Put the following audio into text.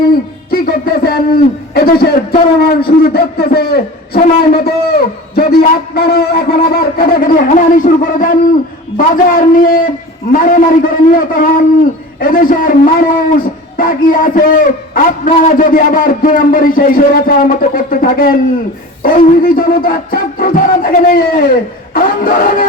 কি করতেছেন? এদেশের জনগণ শুধু দেখতেছে। সময় মতো যদি আপনারাও এখন আবার কাটাকাটি হানাহানি শুরু করে দেন, বাজার নিয়ে মারামারি করে নিহত হন, এদেশের মানুষ তাকিয়ে আছে। আপনারা যদি আবার দুই নম্বরই সেই স্বৈরাচারের মতো করতে থাকেন, তৌহিদি জনতা ছাত্র জনতাকে নিয়ে আন্দোলনে।